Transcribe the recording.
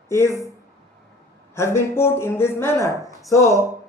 has been put in this manner. So